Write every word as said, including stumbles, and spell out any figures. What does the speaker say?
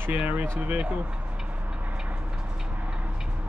Area to the vehicle.